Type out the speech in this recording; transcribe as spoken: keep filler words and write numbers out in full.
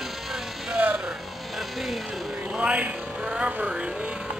Better. That thing just glides forever and